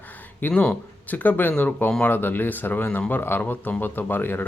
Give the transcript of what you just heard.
ಇನ್ನು ಚಿಕ್ಕಬೇನೂರು ಕೋಮಾಳದಲ್ಲಿ survey number 69/2.